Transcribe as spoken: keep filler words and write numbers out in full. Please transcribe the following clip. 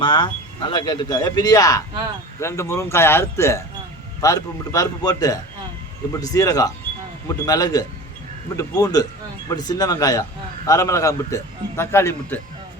அம்மா, நல்லா கேட்டுக்க. ஏ பிரியா, ஆ. ரெண்டு முருங்கைக்காய் அறுத்து, பருப்பு முட்டு பருப்பு போட்டு, இம்புட்டு சீரகம், முட்டு மிளகு, முட்டு பூண்டு, முட்டு சின்ன வெங்காயம், வரமிளகாய் முட்டு, தக்காளி முட்டு.